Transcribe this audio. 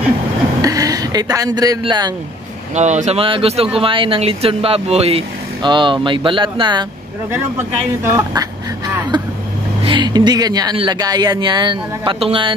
800 lang. Oh, sa mga gustong kumain ng lechon baboy, oh, may balat na. Pero ganun pagkain ito. Hindi ganyan, lagayan yan. Patungan.